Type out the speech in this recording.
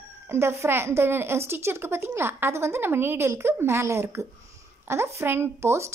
இந்த ஸ்டிச் இருக்குது பார்த்தீங்களா, அது வந்து நம்ம நீடிலுக்கு மேலே இருக்குது. அதான் ஃப்ரண்ட் போஸ்ட்.